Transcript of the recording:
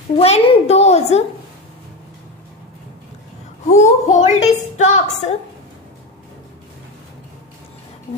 When those who hold stocks.